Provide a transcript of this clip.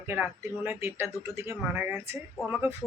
রাত্রির মনে হয় 1:30 2টোর দিকে মারা গেছে। ও আমাকে।